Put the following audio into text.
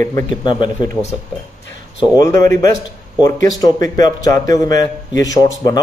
में कितना बेनिफिट हो सकता है। So all the very best. और किस टॉपिक पे आप चाहते हो कि मैं ये शॉर्ट्स बनाऊं?